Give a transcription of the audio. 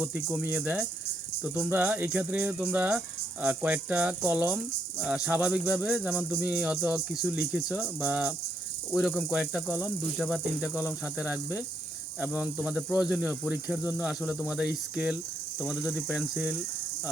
গতি কমিয়ে দেয়। তো তোমরা এক্ষেত্রে তোমরা কয়েকটা কলম স্বাভাবিকভাবে, যেমন তুমি হয়তো কিছু লিখেছ বা ওই রকম কয়েকটা কলম, দুইটা বা তিনটা কলম সাথে রাখবে। এবং তোমাদের প্রয়োজনীয় পরীক্ষার জন্য আসলে তোমাদের স্কেল, তোমাদের যদি পেন্সিল।